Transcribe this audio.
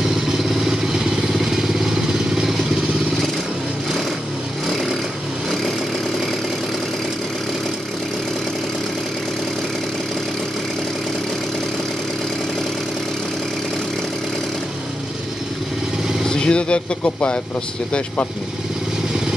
Slyšíte to, jak to kope, prostě, to je špatný.